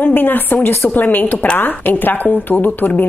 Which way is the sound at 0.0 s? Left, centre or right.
Left.